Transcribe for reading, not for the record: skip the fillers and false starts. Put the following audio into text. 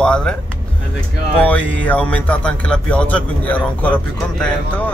Squadre. Poi è aumentata anche la pioggia, quindi ero ancora più contento.